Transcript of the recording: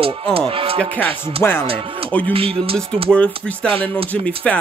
Y'all cats is wildin'. All you need a list of words freestyling on Jimmy Fallon.